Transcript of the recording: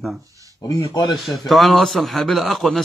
نعم. وبه قال الشافعي. طبعا هو أصلا الحنابلة أقوى الناس.